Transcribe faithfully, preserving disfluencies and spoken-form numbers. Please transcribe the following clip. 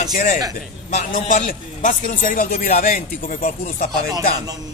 Mancherebbe, ma non parli, basta che non si arriva al duemilaventi come qualcuno sta paventando. No, no, no.